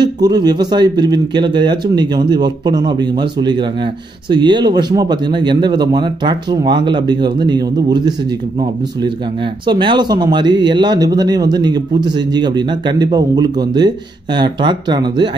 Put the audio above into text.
குறு விவசாய பிரிவின் கீழேயாச்சும் நீங்கள் வந்து ஒர்க் பண்ணணும் அப்படிங்கிற மாதிரி சொல்லிக்கிறாங்க. ஸோ 7 வருஷமாக பார்த்தீங்கன்னா எந்த விதமான டிராக்டரும் வாங்கலை அப்படிங்கிறத வந்து நீங்கள் வந்து உறுதி செஞ்சுக்கணும் அப்படின்னு சொல்லியிருக்காங்க. ஸோ மேலே சொன்ன மாதிரி எல்லா நிபந்தனையும் வந்து நீங்கள் பூர்த்தி செஞ்சீங்க அப்படின்னா கண்டிப்பாக உங்களுக்கு வந்து டிராக்டரானது.